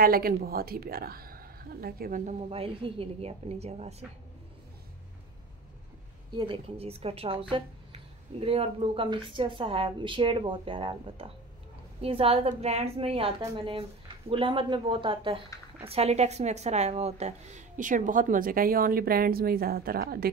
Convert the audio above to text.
लेकिन बहुत ही प्यारा। हालांकि बंदा मोबाइल ही हिल गया अपनी जगह से। ये देखें जी, इसका ट्राउज़र ग्रे और ब्लू का मिक्सचर सा है, शेड बहुत प्यारा है। अलबत्ता ये ज़्यादातर ब्रांड्स में ही आता है, मैंने गुल अहमद में बहुत आता है, सैलीटेक्स में अक्सर आया हुआ होता है। ये शेड बहुत मज़े का, ये ओनली ब्रांड्स में ही ज़्यादातर।